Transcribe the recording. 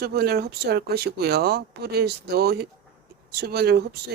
수분을 흡수할 것이고요. 뿌리에서도 수분을 흡수해.